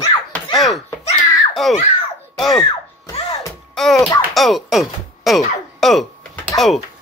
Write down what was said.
Oh, oh, oh, oh, oh, oh, oh, oh, oh.